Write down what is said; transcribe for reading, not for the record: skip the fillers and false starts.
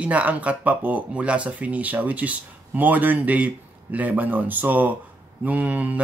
Inaangkat pa po mula sa Phoenicia, which is modern day Lebanon. So, nung